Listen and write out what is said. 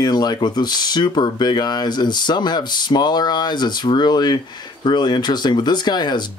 Like with those super big eyes, and some have smaller eyes. It's really, really interesting. But this guy has